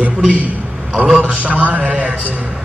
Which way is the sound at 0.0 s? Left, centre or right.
Right.